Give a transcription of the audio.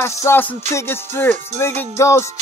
Sauce and chicken strips. Nigga goes.